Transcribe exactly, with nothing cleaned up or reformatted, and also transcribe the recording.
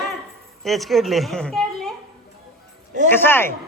हेच केडले. कसं आहे?